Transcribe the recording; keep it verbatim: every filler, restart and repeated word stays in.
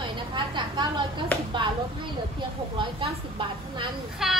น่อยนะคะ จาก เก้าร้อยเก้าสิบ บาท ลดให้เหลือเพียง หกร้อยเก้าสิบ บาทเท่านั้น ค่ะ